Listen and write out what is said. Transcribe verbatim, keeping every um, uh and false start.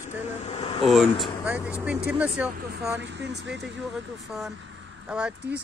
Und Weil ich bin Timmelsjoch gefahren, ich bin Zweite Jure gefahren, aber diese